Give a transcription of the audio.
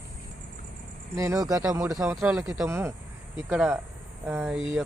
నేను గత 3 సంవత్సరాల క్రితము ఇక్కడ ఈ.